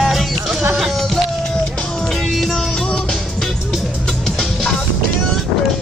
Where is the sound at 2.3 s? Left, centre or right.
Centre.